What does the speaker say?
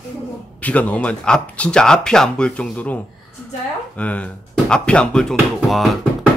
비가 너무 많이, 진짜 앞이 안 보일 정도로. 진짜요? 예. 앞이 안 보일 정도로, 와.